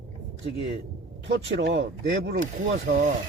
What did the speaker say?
저기 토치로 내부를 구워서.